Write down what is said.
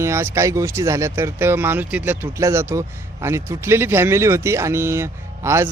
आज काही गोष्टी झाल्या तर तो माणूस तिथल्या तुटला जातो आणि तुटलेली फॅमिली होती आणि आज.